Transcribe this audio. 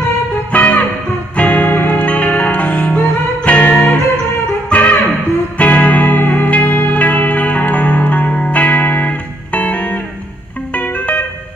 (no speech)